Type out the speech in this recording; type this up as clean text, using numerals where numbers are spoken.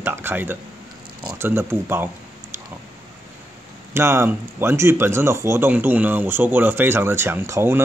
打开的，哦，真的布包。好，那玩具本身的活动度呢，我说过了，非常的强，头呢。